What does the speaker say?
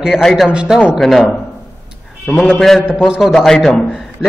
کې آیټم شته او کنه. نو موږ په تاسو کو د آیټم.